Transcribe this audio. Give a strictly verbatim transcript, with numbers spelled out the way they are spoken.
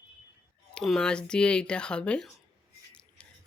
মাছ দিয়ে এইটা হবে।